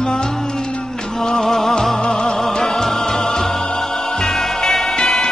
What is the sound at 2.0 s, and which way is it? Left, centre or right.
Music, left.